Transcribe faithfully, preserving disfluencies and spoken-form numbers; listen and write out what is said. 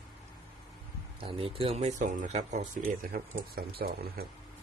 ตอนนี้เครื่องไม่ส่งนะครับ ออก สิบเอ็ด นะครับ หกสามสอง นะครับ